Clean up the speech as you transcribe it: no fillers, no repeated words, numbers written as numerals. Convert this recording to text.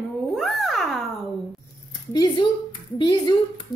Waouh! Bisous, bisous.